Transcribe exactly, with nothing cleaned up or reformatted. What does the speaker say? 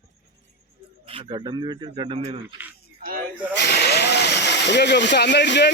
గడ్డం పెట్టి గడ్డం నేను. ఓకే ఓకే, ఒకసారి అందరు ఇటు చూడండి.